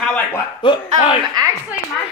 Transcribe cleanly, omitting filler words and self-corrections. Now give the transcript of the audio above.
Highway. What? Actually, my